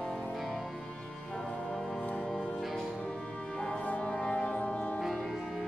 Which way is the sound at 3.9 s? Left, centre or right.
Left.